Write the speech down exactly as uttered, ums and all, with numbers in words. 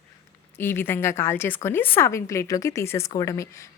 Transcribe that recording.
ఈ విధంగా కాల్ చేసుకొని సర్వింగ్ ప్లేట్లోకి తీసేసుకోవడమే.